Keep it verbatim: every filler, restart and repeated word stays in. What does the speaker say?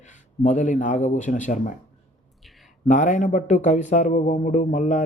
మొదలి నాగభూషణ శర్మ. నారాయణ భట్టు కవి సార్వభౌముడు, మల్లా.